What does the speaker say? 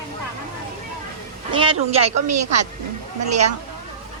นี่ไงถุงใหญ่ก็มีค่ะมาเลี้ยง